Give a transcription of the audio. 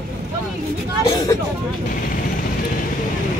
ꯀꯔꯤꯒꯤꯅꯣ?